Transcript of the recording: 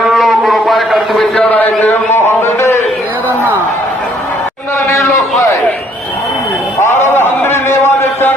1 రూపాయి ఖర్చు పెట్టాడు ఆయన జగన్మోహన్ రెడ్డి? నీళ్లు వస్తాయి. ఆ రోజు హంద్రీ నీవా తెచ్చారు.